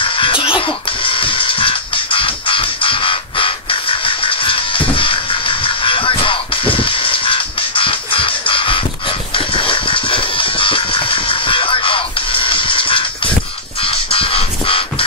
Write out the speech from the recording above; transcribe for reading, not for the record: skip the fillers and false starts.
Jayhawk.